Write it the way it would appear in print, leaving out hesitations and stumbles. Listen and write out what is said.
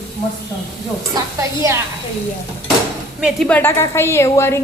મસ્ત જો. શાક તૈયાર. તૈયાર. મેથી બટાકા ખાઈએ એવું આ.